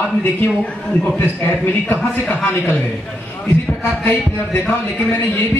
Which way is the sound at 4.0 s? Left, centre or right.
Left.